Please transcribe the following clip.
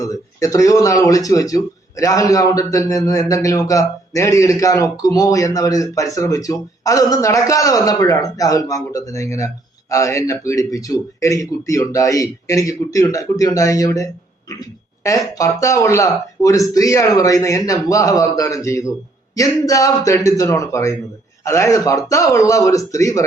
എത്രയോ നാൾ ഒളിച്ചു വെച്ചു. രാഹുൽ മാങ്കൂട്ടത്തിൽ നിന്ന് എന്തെങ്കിലുമൊക്കെ നേടിയെടുക്കാൻ ഒക്കുമോ എന്നവർ പരിശ്രമിച്ചു. അതൊന്നും നടക്കാതെ വന്നപ്പോഴാണ് രാഹുൽ മാങ്കൂട്ടത്തിനെ ഇങ്ങനെ എന്നെ പീഡിപ്പിച്ചു, എനിക്ക് കുട്ടിയുണ്ടായി, എനിക്ക് കുട്ടിയുണ്ടായി എവിടെ? ഭർത്താവുള്ള ഒരു സ്ത്രീയാണ് പറയുന്നത് എന്നെ വിവാഹ വാഗ്ദാനം ചെയ്തു. എന്താ തെണ്ടിത്തനമാണ് പറയുന്നത്? അതായത് ഭർത്താവുള്ള ഒരു സ്ത്രീ.